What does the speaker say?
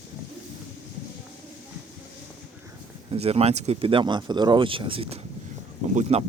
З Вірменської підемо на Федоровича, а звідти, мабуть, на